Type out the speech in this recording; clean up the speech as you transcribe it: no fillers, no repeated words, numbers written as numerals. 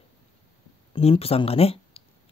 妊婦さんがね、